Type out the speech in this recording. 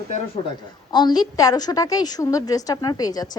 1300 টাকা। অনলি 1300 টাকা এই সুন্দর ড্রেসটা আপনার পেয়ে যাচ্ছেন।